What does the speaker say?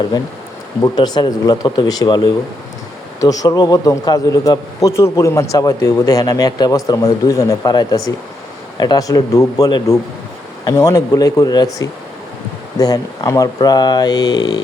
পারবেন, ভুট্টার সাইজগুলো তত বেশি ভালো হইব। তো সর্বপ্রথম কাজ হইল প্রচুর পরিমাণ চাবাইতে হইব। দেখেন আমি একটা বস্তার মধ্যে দুইজনে পাড়াইতাছি, এটা আসলে ডুব বলে ডুব, আমি অনেকগুলোই করে রাখছি। দেখেন আমার প্রায়